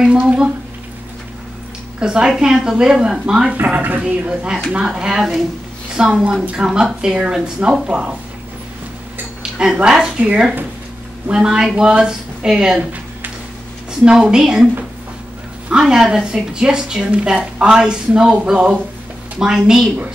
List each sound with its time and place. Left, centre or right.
0.0 s a sound: centre
2.0 s a woman's voice: centre
3.6 s a woman's voice: right
4.3 s a woman's voice: centre
9.4 s a sound: centre
9.8 s a woman's voice: centre
11.4 s a woman's voice: centre
14.0 s a woman's voice: centre
15.8 s a woman's voice: centre